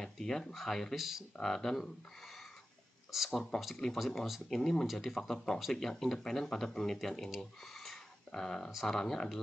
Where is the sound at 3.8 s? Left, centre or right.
Centre.